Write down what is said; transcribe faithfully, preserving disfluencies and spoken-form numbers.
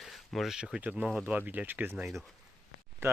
Може, ще хоч одного-два білячки знайду.